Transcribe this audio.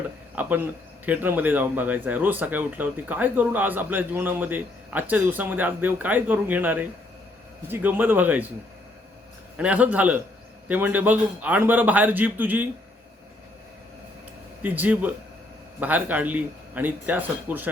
आपण थिएटरमध्ये जाऊन बघायचं आहे. रोज सकाळी उठल्यावरती काय करून आज आपल्या जीवनामध्ये, आजच्या दिवसामध्ये आज देव काय करून घेणार आहे, हिची गंमत बघायची. आणि असंच झालं. ते म्हणले, बघ, आण बरं बाहेर जीभ तुझी. ती जीभ बाहेर काढली आणि त्या सत्पुरुषांनी.